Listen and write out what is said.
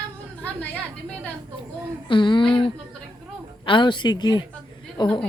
Anay, di may-ada tugong. Ay, Ah, sige. Oo.